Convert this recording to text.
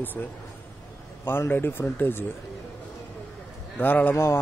12 அடி ஃப்ரண்டேஜ். தாராளமாக.